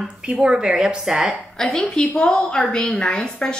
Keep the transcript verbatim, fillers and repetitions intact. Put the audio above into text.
People were very upset. I think people are being nice by